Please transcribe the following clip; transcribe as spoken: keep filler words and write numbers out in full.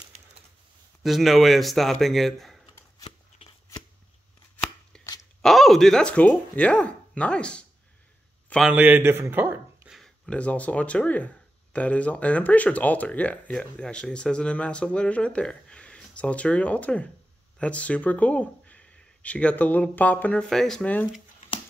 There's no way of stopping it. Oh, dude, that's cool. Yeah, nice. Finally a different card. But it's also Arturia. That is, and I'm pretty sure it's Alter. Yeah, yeah. Actually, it says it in massive letters right there. It's Alturia Alter. That's super cool. She got the little pop in her face, man.